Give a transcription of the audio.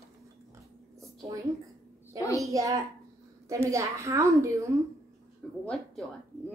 Spoink. Then we got Houndoom. What do I?